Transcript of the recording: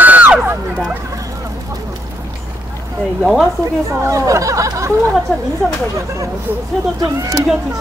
하겠습니다. 네, 영화 속에서 콜라가 참 인상적이었어요. 새도 좀 즐겨 드시고.